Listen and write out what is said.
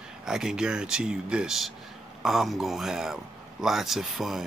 I can guarantee you this, I'm going to have lots of fun.